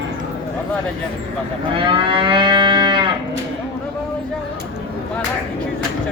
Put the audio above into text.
Vallahi Recep pazar. Ona bağlayacağım. Bana 200.